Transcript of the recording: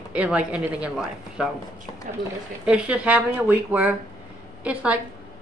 In like anything in life. So it's just having a week where it's like,